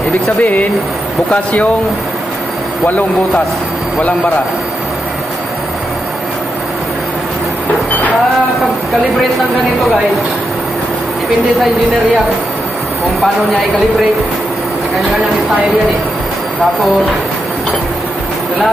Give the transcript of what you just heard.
Ibig sabihin, bukas yung walong butas, walang bara. Pag-calibrate ng ganito guys, depende sa engineer yan kung paano niya i-calibrate. Kanya-kanyang style yan eh. Tapos,